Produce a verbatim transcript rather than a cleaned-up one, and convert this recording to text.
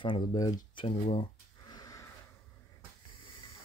Front of the bed, fender well.